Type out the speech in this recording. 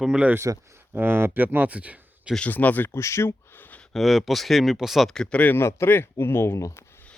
Помиляюся, 15 чи 16 кущів по схемі посадки 3 на 3 умовно.